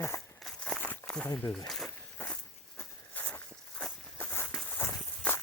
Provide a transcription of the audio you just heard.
Tutaj były.